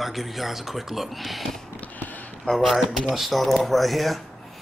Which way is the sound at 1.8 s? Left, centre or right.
Left.